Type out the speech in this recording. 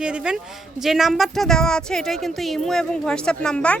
দিবেন। যে নাম্বারটা দেওয়া আছে এটাই কিন্তু ইমো এবং হোয়াটসঅ্যাপ নাম্বার।